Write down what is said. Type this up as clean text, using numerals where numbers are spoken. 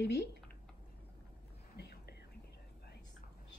Baby. Kneel down and get her face.